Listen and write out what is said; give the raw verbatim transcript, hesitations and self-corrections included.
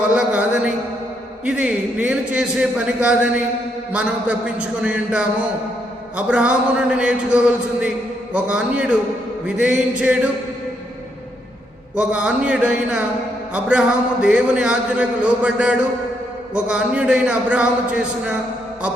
వల్ల కాదని, ఇది నేను చేసే పని కాదని మనం తప్పించుకుని ఉంటాము. అబ్రహాము నుండి నేర్చుకోవాల్సింది, ఒక అన్యుడు విధేయించాడు. ఒక అన్యుడైన అబ్రహాము దేవుని ఆజ్ఞలకు లోబడ్డాడు. ఒక అన్యుడైన అబ్రహాము చేసిన.